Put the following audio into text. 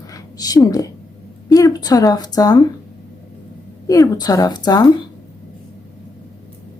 Şimdi bir bu taraftan, bir bu taraftan.